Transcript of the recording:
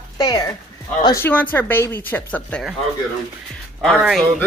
There. All right. Oh, she wants her baby chips up there. I'll get them. All right. So